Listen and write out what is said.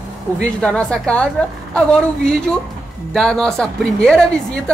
O vídeo da nossa casa, agora o vídeo da nossa primeira visita.